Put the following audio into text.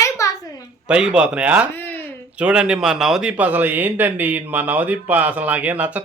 పైకి పోతున్నాయా? చూడండి మా నవదీప్ అసలు ఏంటండి, మా నవదీప్ అసలు నాకేం నచ్చ.